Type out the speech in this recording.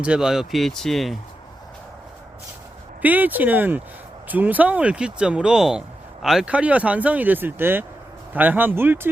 재봐요. pH. pH는 중성을 기점으로 알칼리와 산성이 됐을 때 다양한 물질.